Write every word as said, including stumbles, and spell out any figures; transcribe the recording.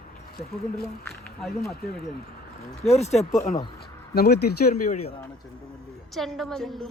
സ്റ്റെപ്പൊക്കെ ഉണ്ടല്ലോ. ആ, ഇത് മറ്റേ വഴിയാണ്. ഇതൊരു സ്റ്റെപ്പ് ആണോ? നമുക്ക് തിരിച്ചു വരുമ്പോൾ ഈ വഴിയാണ്. ചെണ്ടുമല്ലി.